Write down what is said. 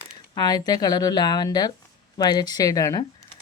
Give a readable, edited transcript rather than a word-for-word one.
ആദ്യത്തെ colour lavender violet ഷെയ്ഡാണ്.